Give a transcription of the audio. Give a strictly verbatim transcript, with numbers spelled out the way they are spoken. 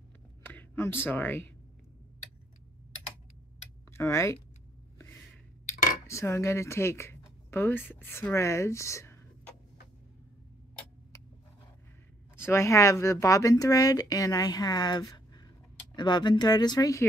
I'm sorry. All right. So I'm going to take both threads. So I have the bobbin thread and I have the bobbin thread is right here.